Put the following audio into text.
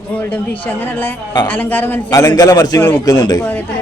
Golden fish, അങ്ങനെയുള്ള അലങ്കാര മത്സ്യങ്ങൾ. അലങ്കാര മത്സ്യങ്ങൾ വിൽക്കുന്നുണ്ട്.